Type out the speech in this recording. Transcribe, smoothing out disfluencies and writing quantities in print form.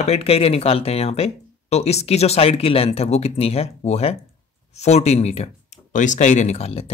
Carpet का area निकालते हैं यहाँ पे, तो इसकी जो साइड की लेंथ है वो कितनी है, वो है 14 मीटर। तो इसका एरिया निकाल लेते हैं।